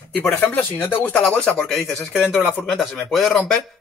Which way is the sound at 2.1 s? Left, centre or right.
Right.